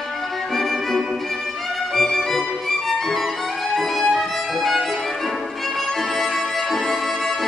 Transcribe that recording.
(no speech)